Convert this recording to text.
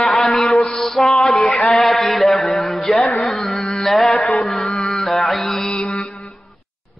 وعملوا الصالحات لهم جنات النعيم.